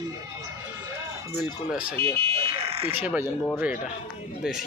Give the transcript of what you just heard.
बिल्कुल ऐसा ही है। पीछे भाईजान बहुत रेट है देसी।